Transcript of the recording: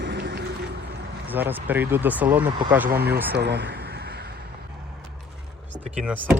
Зараз перейду до салону, покажу вам його салон. Ось такий на салон.